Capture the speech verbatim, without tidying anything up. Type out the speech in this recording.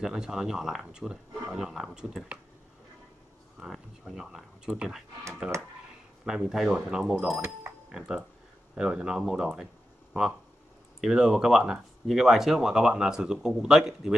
Sẽ cho nó nhỏ lại một chút này, cho nhỏ lại một chút như này. Đấy, cho nhỏ lại một chút như này, enter. Này mình thay đổi cho nó màu đỏ đi, enter, thay đổi cho nó màu đỏ đi, đúng không? Thì bây giờ mà các bạn này, như cái bài trước mà các bạn là sử dụng công cụ text ấy, thì bây